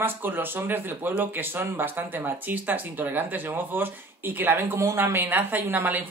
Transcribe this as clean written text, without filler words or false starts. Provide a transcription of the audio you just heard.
Con los hombres del pueblo, que son bastante machistas, intolerantes y homófobos y que la ven como una amenaza y una mala influencia.